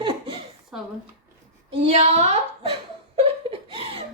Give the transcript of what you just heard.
Sabun. Ya.